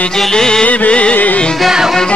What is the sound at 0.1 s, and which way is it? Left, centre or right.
Music, centre.